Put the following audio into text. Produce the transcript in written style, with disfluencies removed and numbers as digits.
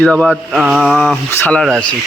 মুর্শিদাবাদ সালার আছে।